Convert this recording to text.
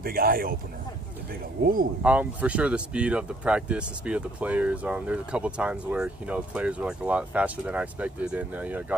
Big eye opener, the big woo. For sure, the speed of the practice, the speed of the players. There's a couple times where, you know, players were like a lot faster than I expected, and you know, got